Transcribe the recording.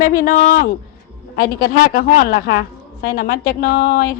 แม่พี่น้อง อันนี้กระทะกระฮ้อนล่ะค่ะ ใส่น้ำมันจักหน่อย